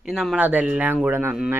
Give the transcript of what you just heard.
ഇനി നമ്മളതെല്ലാം കൂടെ നന്നായി.